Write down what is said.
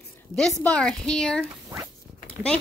This bar here, they